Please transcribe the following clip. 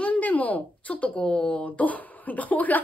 分でもちょっとこう、動画。